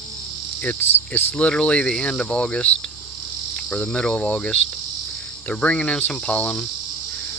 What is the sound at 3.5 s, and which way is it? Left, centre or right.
Cricket, centre.